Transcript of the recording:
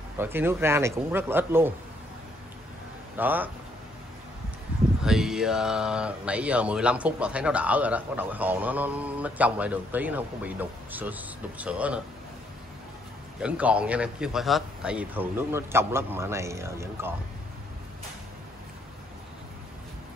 Rồi cái nước ra này cũng rất là ít luôn. Đó. Thì nãy giờ 15 phút là thấy nó đỡ rồi đó, bắt đầu cái hồ nó trong lại được tí, nó không có bị đục sữa nữa. Vẫn còn nha anh em, chứ không phải hết, tại vì thường nước nó trong lắm mà này vẫn còn.